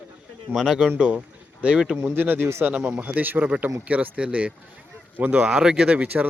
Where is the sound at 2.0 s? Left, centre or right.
Right.